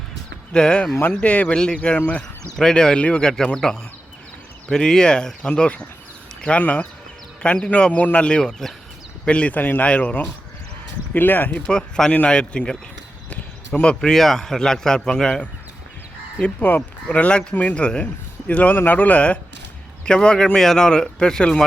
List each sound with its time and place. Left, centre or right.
0.5 s speech: centre
1.5 s speech: centre
9.2 s speech: left
9.6 s speech: left
9.8 s speech: left
11.1 s speech: left
11.6 s speech: centre
13.7 s speech: centre
16.6 s speech: left
17.1 s speech: left